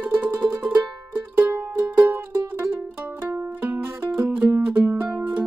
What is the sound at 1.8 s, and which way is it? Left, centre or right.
Music, right.